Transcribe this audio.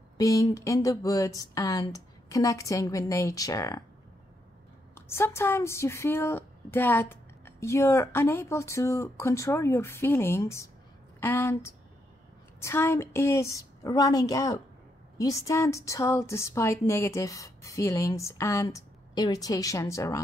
Being in the woods and connecting with nature. Sometimes you feel that you're unable to control your feelings and time is running out. You stand tall despite negative feelings and irritations around.